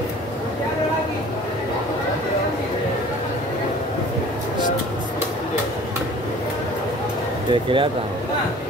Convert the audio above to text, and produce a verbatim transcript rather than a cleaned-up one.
Tidak kelihatan.